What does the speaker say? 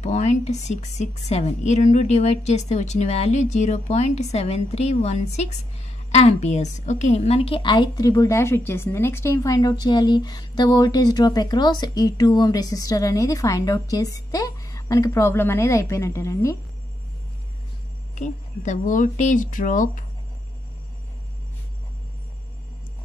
0.667. ఈ రెండు డివైడ్ చేస్తే వచ్చిన value 0.7316 amperes. Okay, మనకి I triple dash వచ్చేసింది. నెక్స్ట్ ఏం ఫైండ్ అవుట్ చేయాలి? The voltage drop across ఈ 2 ఓమ్ రెసిస్టర్ అనేది ఫైండ్ అవుట్ చేస్తే మనకి ప్రాబ్లం అనేది అయిపోయినట్టేనండి. Okay, the voltage drop.